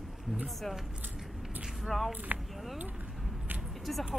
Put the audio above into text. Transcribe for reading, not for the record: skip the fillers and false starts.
It's a brown yellow. It is a